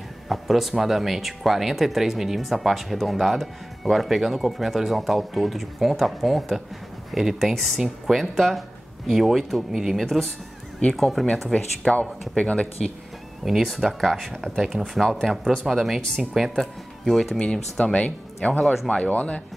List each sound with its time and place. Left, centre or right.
0.3 s speech: centre
9.9 s speech: centre
11.4 s speech: centre
13.4 s speech: centre
16.5 s speech: centre
17.4 s speech: centre
18.6 s speech: centre
19.0 s speech: left